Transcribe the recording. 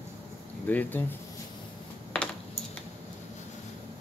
Vedete?